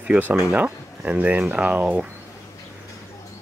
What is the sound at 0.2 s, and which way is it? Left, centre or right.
Speech, right.